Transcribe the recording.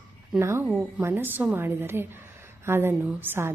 ನಾವು ಮನಸ್ಸು ಮಾಡಿದರೆ ಅದನ್ನು ಸಾಧಿಸಬಹುದು.